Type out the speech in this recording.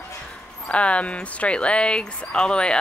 Straight legs all the way